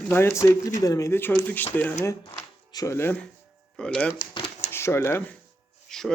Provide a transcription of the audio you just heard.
Gayet zevkli bir denemeydi. Çözdük işte yani. Şöyle, şöyle, şöyle, şöyle.